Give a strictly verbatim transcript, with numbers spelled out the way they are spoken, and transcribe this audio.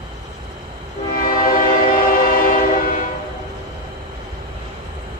(no speech)